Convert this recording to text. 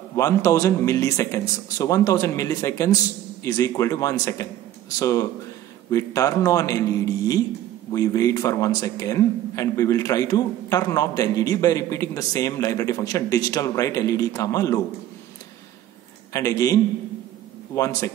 1000 milliseconds. So 1000 milliseconds is equal to 1 second. So we turn on LED, we wait for 1 second, and we will try to turn off the LED by repeating the same library function, digitalWrite LED comma low, and again 1 second.